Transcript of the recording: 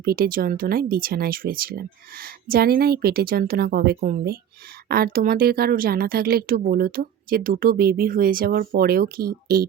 পেটের যন্ত্রণায় বিছানায় শুয়েছিলাম। জানি না এই পেটের যন্ত্রণা কবে কমবে। আর তোমাদের কারোর জানা থাকলে একটু বলো তো যে দুটো বেবি হয়ে যাওয়ার পরেও কি এই